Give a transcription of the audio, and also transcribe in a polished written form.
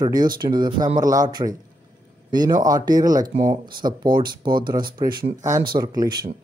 Introduced into the femoral artery. Venoarterial ECMO supports both respiration and circulation.